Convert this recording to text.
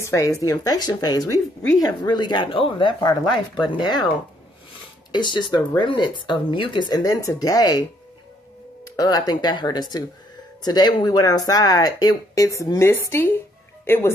Phase, the infection phase. We have really gotten over that part of life, but now it's just the remnants of mucus. And then today, oh, I think that hurt us too. Today when we went outside, it's misty. It was